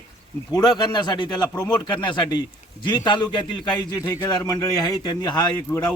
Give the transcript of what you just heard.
पुढं करण्यासाठी, त्याला प्रमोट करण्यासाठी जी तालुक्यातील काही जी ठेकेदार मंडळी आहे त्यांनी हा एक विडा.